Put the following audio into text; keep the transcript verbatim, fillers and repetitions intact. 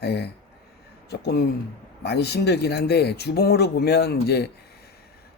예, 조금 많이 힘들긴 한데 주봉으로 보면 이제.